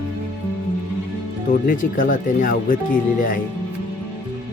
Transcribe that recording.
तोडण्याची कला त्यांनी अवगत केलेली आहे.